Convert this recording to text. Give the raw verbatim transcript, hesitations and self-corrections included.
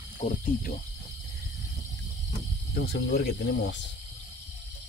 Cortito. Estamos en un lugar que tenemos.